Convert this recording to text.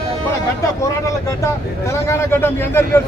మన గడ్డ పోరాటాల గడ్డ, తెలంగాణ గడ్డ మీ అందరికీ తెలుసు.